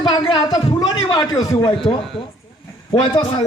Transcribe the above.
ભાગે આ તો ફૂલોની વાટ્યો શું હોય તો.